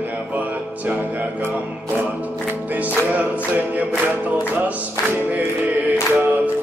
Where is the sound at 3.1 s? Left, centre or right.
Right.